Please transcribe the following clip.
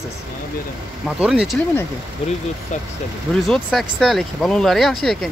Ha, beraman. Motori nechilik buni aka? 138 talik. 138 talik. Balonlari yaxshi ekan.